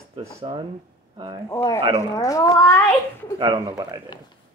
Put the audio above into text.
The sun eye? Or a normal eye? I don't know what I did.